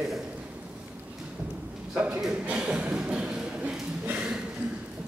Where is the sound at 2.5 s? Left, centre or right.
Centre.